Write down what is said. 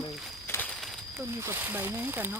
ต้นนี้ก็ใบใหญ่คือกันเนาะ